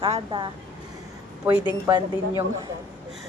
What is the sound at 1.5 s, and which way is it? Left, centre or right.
Speech, centre.